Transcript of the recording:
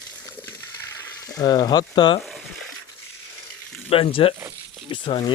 Hatta bence bir saniye.